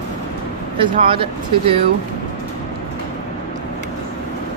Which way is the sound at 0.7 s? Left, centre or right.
Centre.